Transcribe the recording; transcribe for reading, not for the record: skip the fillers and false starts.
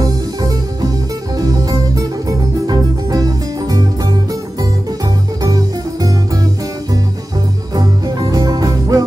Well,